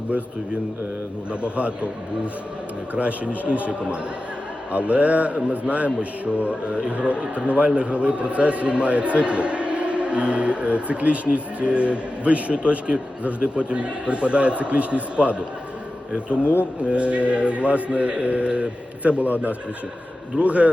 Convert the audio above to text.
Особисто він ну, набагато був краще, ніж інші команди. Але ми знаємо, що тренувально-ігровий процес, він має цикли. І циклічність вищої точки завжди потім припадає циклічність спаду. Тому, власне, це була одна з причин. Друге,